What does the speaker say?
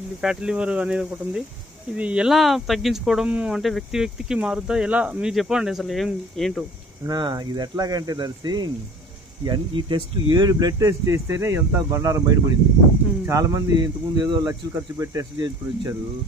Fatty liver అనేది ఒకటి ఉంది. ఇది ఎలా తగ్గించుకోవడం అంటే వ్యక్తి వ్యక్తికి మారుద్దా, ఎలా మీరు చెప్పండి అసలు ఏంటో. ఇది ఎట్లాగంటే దర్శి, ఈ test 7 blood test చేస్తేనే ఎంత బండారం బయటపడింది. చాలా మంది ఇంతకుముందు ఏదో లక్షలు ఖర్చు పెట్టి టెస్ట్ చేయించుకుని వచ్చారు.